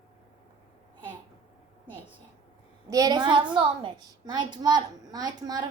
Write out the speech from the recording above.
He. Neyse. Diğer hesabımda 15. Nightmare.